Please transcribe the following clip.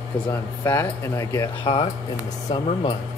Because I'm fat and I get hot in the summer months.